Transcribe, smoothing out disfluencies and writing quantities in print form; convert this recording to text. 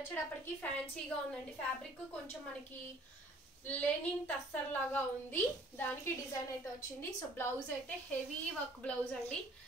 వచ్చేటప్పటికి ఫ్యాన్సీగా ఉందండి ఫ్యాబ్రిక్, కొంచెం మనకి లెనిన్ తస్సర్ లాగా ఉంది, దానికి డిజైన్ అయితే వచ్చింది. సో బ్లౌజ్ అయితే heavy work blouse అండి.